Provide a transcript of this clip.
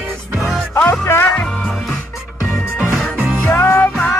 Okay. You're my